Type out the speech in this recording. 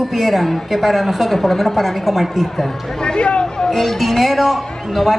Supieran que para nosotros, por lo menos para mí como artista, el dinero no vale.